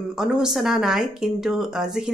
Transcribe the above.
অনুশোচনা নাই, কিন্তু যিখিনি।